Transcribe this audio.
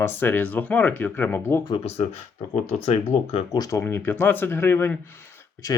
Серія з двох марок і окремо блок випустив. Так от, оцей блок коштував мені 15 гривень. Хоча